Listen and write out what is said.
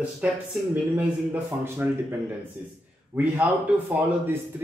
The steps in minimizing the functional dependencies. We have to follow these three.